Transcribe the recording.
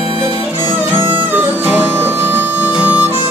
Just the same.